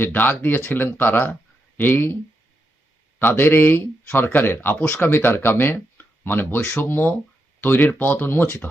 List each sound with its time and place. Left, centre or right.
0.0 s speech: left
3.2 s speech: left